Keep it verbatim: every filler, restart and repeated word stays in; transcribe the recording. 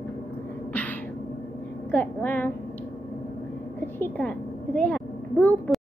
Got wow. Cause he got, they have boo boo.